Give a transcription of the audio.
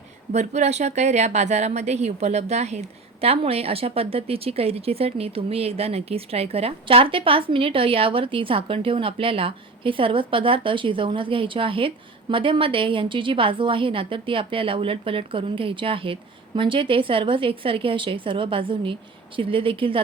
भरपूर अशा कैऱ्या बाजारामध्येही उपलब्ध आहेत, त्यामुळे अशा पद्धतीची कैरीची चटणी तुम्ही एकदा नक्कीच ट्राय करा. 4 ते 5 मिनिटं यावरती झाकण ठेवून आपल्याला हे सर्वच पदार्थ शिजवूनच घ्यायचे आहेत. मध्ये मध्ये यांची जी बाजू आहे ना, तर ती आपल्याला उलटपलट करून घ्यायची आहेत, म्हणजे ते सर्वच एकसारखे असे सर्व बाजूंनी शिजले देखील जातात.